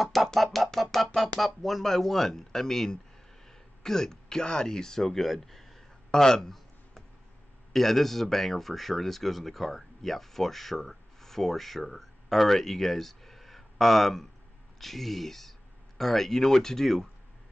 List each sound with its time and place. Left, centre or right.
0.0 s speech: centre
6.2 s speech: centre
7.7 s speech: centre